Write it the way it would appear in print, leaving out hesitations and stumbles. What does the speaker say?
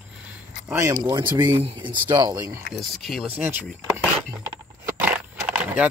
I am going to be installing this keyless entry. I got